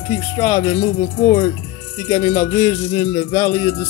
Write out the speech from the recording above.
Keep striving, moving forward. He gave me my vision in the valley of the